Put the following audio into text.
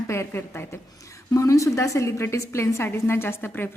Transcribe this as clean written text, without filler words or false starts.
Pair करता येते. म्हणून सुद्धा सेलिब्रिटीज प्लेन साडीजना जास्त प्रेफरन्स.